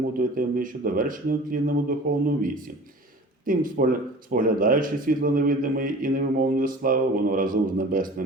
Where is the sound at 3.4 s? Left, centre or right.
Right.